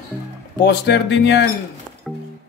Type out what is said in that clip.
Poster din yan.